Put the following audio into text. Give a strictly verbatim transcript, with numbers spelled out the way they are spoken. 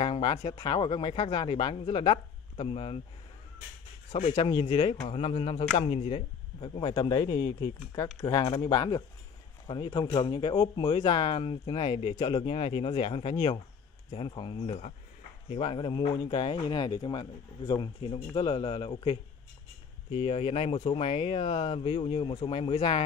Hàng bán sẽ tháo ở các máy khác ra thì bán cũng rất là đắt, tầm sáu bảy trăm nghìn gì đấy, khoảng năm năm sáu trăm nghìn gì đấy, phải cũng phải tầm đấy thì thì các cửa hàng người ta mới bán được. Còn như thông thường những cái ốp mới ra thế này để trợ lực như thế này thì nó rẻ hơn khá nhiều, rẻ hơn khoảng nửa. Thì các bạn có thể mua những cái như thế này để cho các bạn dùng thì nó cũng rất là là, là ok. Thì hiện nay một số máy, ví dụ như một số máy mới ra.